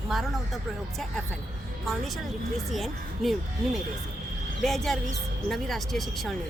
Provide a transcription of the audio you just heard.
મારો નવતર પ્રયોગ છે FL, Foundation Literacy and Numeracy. 2020 નવી રાષ્ટ્રીય શિક્ષણ નીતિ.